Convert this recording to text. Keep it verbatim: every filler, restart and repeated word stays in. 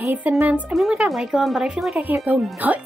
Thin Mints. I mean, like, I like them, but I feel like I can't go nuts.